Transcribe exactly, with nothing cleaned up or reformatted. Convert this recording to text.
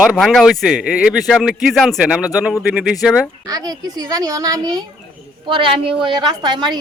ঘর ভাঙ্গা হয়েছে, এ- এ বিষয়ে আপনি কি জানছেন আপনার জনপ্রতিনিধি হিসেবে? আগে কিছুই জানিও না আমি, পরে আমি ওই রাস্তায় মারি।